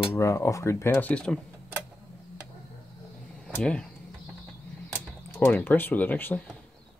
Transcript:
Off-grid power system. Yeah, quite impressed with it actually.